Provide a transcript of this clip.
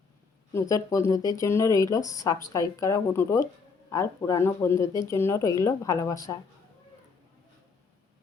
নতুন বন্ধুদের জন্য রইল সাবস্ক্রাইব করা অনুরোধ, আর পুরানো বন্ধুদের জন্য রইল ভালোবাসা।